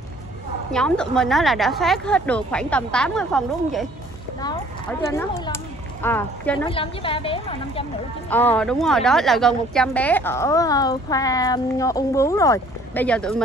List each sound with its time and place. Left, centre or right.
0.7 s a woman's voice: centre
5.0 s a woman's voice: centre
8.3 s a woman's voice: centre